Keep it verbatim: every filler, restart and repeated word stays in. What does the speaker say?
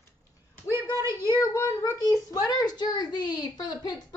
We've got a year one rookie sweaters jersey for the Pittsburgh.